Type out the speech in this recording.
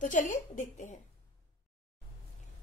तो चलिए देखते हैं।